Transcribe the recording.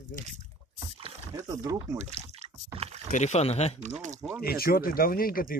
Это друг мой. Корефан, ага. Ну, он И чё ты давненько ты?